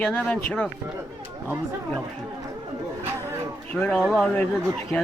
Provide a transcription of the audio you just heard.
Gene ben çırak. Abi yaptım. Sonra Allah verdi bu tükendi.